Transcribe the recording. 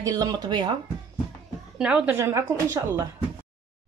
غادي نلمط بها، نعاود نرجع معكم ان شاء الله.